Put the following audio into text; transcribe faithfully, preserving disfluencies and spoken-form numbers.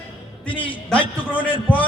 তিনি দায়িত্ব গ্রহণের পর।